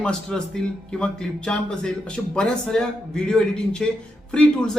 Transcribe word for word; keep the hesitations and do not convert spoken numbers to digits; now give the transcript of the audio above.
Master असतील किंवा क्लिपचॅम्प असेल, असे बऱ्याच साऱ्या व्हिडिओ एडिटिंगचे फ्री टूल्स.